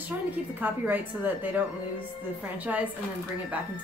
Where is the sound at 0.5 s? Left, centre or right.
Centre.